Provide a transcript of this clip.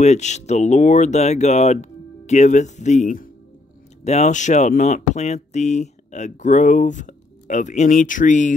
Which the Lord thy God giveth thee. Thou shalt not plant thee a grove of any tree.